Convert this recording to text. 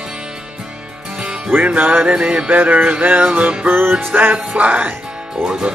We're not any better than the birds that fly or the